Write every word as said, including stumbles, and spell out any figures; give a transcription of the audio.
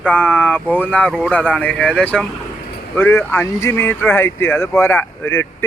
പോകുന്ന റോഡ് അതാണ്. ഏകദേശം ഒരു അഞ്ച് മീറ്റർ ഹൈറ്റ്, അത് പോരാ, ഒരു എട്ട്.